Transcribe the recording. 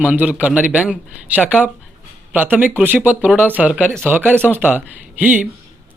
मंजूर करणारी बँक शाखा प्राथमिक कृषी पत पुरवठा सहकारी संस्था ही.